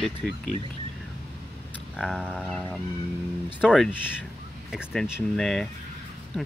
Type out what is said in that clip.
32 gig storage extension there.